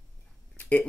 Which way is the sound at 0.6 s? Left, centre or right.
Left.